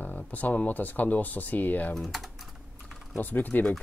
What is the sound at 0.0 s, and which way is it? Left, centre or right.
Speech, left.